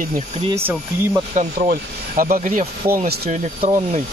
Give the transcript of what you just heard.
Передних кресел, климат-контроль, обогрев полностью электронный.